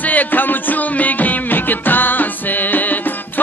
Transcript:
ཁམ་ཆུ་མིག་གི་མིག་བཏང་སེ།